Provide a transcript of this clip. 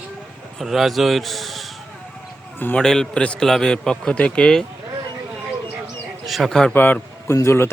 Rajoir model press ক্লাবের পক্ষ থেকে শাখারপাড় কুঞ্জলতা।